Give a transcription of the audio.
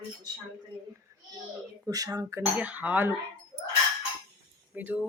ಕುಶಾಂಕನಿಗೆ ಹಾಲು ಇದು.